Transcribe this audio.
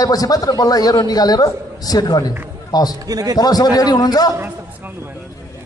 आएपछि मात्र बल्ल एरो निकालेर सेट गर्ने। हस्, तपाईँ सबै रेडी हुनुहुन्छ?